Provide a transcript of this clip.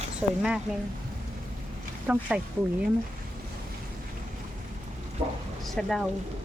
สวยมากเลย ต้องใส่ปุ๋ยใช่ไหม สะเดา